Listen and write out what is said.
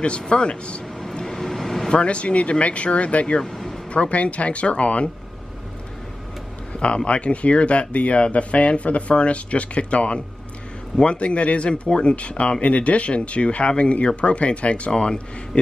Is furnace. Furnace, you need to make sure that your propane tanks are on. I can hear that the fan for the furnace just kicked on. One thing that is important, in addition to having your propane tanks on,